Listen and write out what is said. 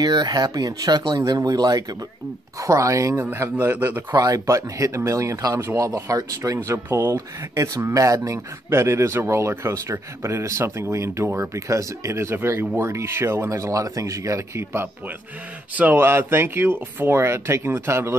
Happy and chuckling, then we like crying and having the cry button hit a million times while the heartstrings are pulled. It's maddening, but it is a roller coaster, but it is something we endure because it is a very wordy show and there's a lot of things you got to keep up with. So thank you for taking the time to listen.